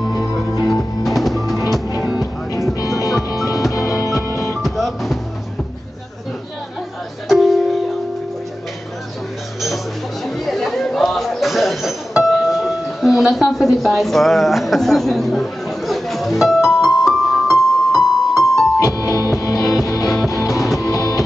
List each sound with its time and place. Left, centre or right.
0.7 s music: centre
2.1 s music: left
4.6 s music: centre
7.2 s music: centre
10.2 s chatter: centre
19.0 s music: left
20.4 s music: centre
20.8 s music: left